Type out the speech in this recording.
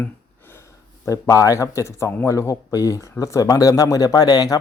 ไปปลายๆครับ72งวดหรือ6ปี รถสวยบางเดิมถ้ามือเดียวป้ายแดงครับ